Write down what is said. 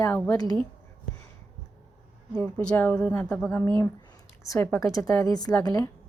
आवरली. देवपूजा आवरून आता बघा मी स्वयंपाकाच्या तयारीस लागले.